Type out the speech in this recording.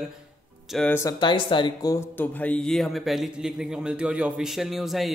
2027 तारीख को। तो भाई ये हमें पहली लीक देखने को मिलती है और ये ऑफिशियल न्यूज़ है।